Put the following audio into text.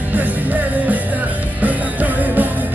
Käsi edestä, ota toivon.